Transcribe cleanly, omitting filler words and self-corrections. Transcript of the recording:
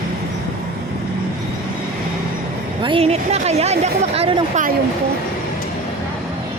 Mainit na kaya hindi ako makaano ng payong ko.